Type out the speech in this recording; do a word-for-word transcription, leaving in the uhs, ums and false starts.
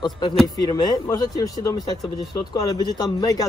Od pewnej firmy. Możecie już się domyślać, co będzie w środku, ale będzie tam mega